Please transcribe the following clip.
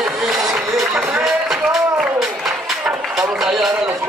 Vamos allá ahora los.